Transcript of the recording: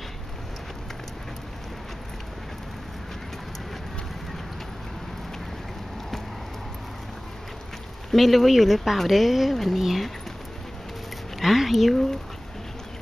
ไม่รู้อยู่หรือเปล่าเด้อวันนี้ อยู่